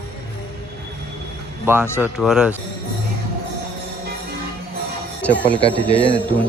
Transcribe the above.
62 વર્ષ. ચપ્પલ કાઢી લઈએ ને ધૂન.